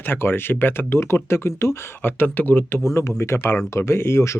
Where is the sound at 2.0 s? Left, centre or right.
Left.